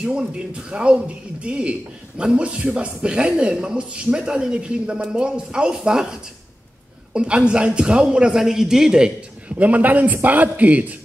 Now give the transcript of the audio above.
Den Traum, die Idee. Man muss für was brennen, man muss Schmetterlinge kriegen, wenn man morgens aufwacht und an seinen Traum oder seine Idee denkt. Und wenn man dann ins Bad geht.